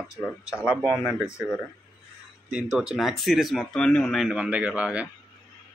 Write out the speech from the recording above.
చాలా బాగుందండి రిసీవర్. దీంతో వచ్చిన యాక్సెసరీస్ మొత్తం అన్నీ ఉన్నాయండి మన దగ్గర. అలాగా.